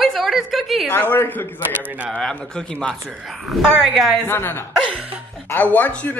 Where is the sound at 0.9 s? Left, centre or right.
Left.